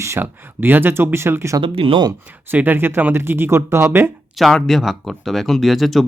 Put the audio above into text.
সাল। 2024 সাল কি শতাব্দী? নো। সো এটার ক্ষেত্রে আমাদের কি কি করতে হবে? 4 দিয়ে ভাগ করতে হবে। এখন 2024।